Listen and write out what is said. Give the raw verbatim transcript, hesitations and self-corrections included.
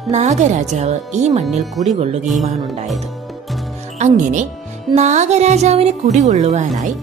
നാഗരാജാവ് ഈ മണ്ണിൽ കുടികൊള്ളുകയുമാണുണ്ടായത്. അങ്ങനെ നാഗരാജാവിനെ കുടികൊള്ളുവാനായി.